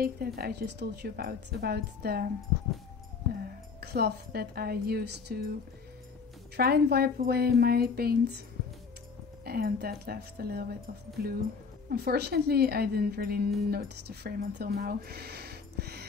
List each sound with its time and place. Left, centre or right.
0.0 s a woman's voice: right
3.8 s a woman's voice: right
6.5 s a woman's voice: right
9.4 s a woman's voice: right